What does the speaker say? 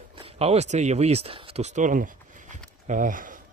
А ось це є виїзд в ту сторону.